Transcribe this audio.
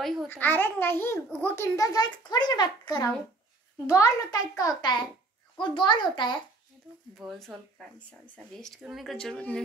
होता है। अरे नहीं, वो किंडर जॉय थोड़ी ना बात कराऊं, बॉल टाइप का होता है, वो बॉल होता है। तो बॉल सॉल पैसा वैसा वेस्ट करने का जरूरत नहीं।